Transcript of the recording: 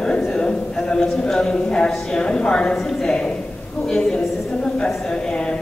Ado, as I mentioned earlier, we have Sharon Hardin today, who is an assistant professor and